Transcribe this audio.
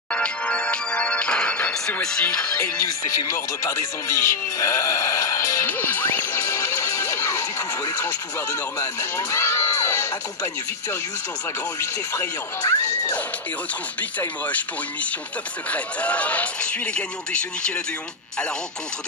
Ce mois-ci, L-News s'est fait mordre par des zombies. Découvre l'étrange pouvoir de Norman. Accompagne Victor Hughes dans un grand 8 effrayant. Et retrouve Big Time Rush pour une mission top secrète. Suis les gagnants des jeux Nickelodeon à la rencontre.